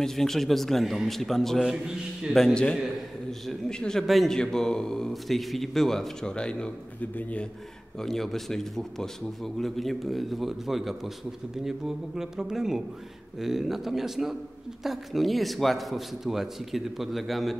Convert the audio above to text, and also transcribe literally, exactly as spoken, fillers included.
Mieć większość bezwzględną. Myśli pan, że będzie? Oczywiście, Że się, że myślę, że będzie, bo w tej chwili była wczoraj. No, gdyby nie nieobecność dwóch posłów, w ogóle by nie dwojga posłów, to by nie było w ogóle problemu. Natomiast no tak, no nie jest łatwo w sytuacji, kiedy podlegamy.